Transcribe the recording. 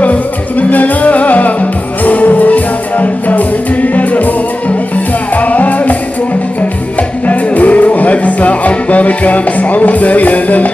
تمنى وهاد الساعة مباركة مسعودة يا.